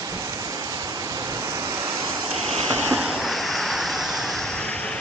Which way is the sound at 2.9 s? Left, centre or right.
Centre.